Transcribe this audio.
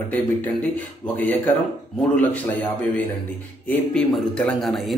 ఒకటే బిట్టండి. ఒక ఎకరం 3,50,000 అండి. ఏపీ మరియు తెలంగాణ.